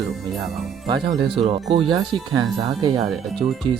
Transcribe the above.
လို့မရပါဘူး။ဘာကြောင့်လဲဆိုတော့ကိုရရှိခံစားခဲ့ရတဲ့အကျိုးကျေး